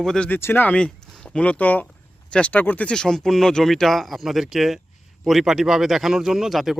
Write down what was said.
উপদেশ দিচ্ছি না, আমি মূলত চেষ্টা করতেছি সম্পূর্ণ জমিটা আপনাদেরকে পরিপাটিভাবে দেখানোর জন্য, যাতে।